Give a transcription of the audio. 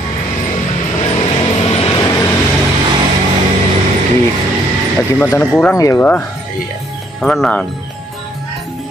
Lagi makan kurang ya, Pak? Iya. Temenan.